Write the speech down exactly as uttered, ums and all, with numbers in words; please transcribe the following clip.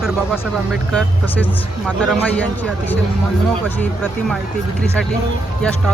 बाबासाहेब आंबेडकर तसेच माता रमाई यांची अतिशय मनमोहक अशी प्रतिमा इथे विक्रीसाठी या स्टॉल.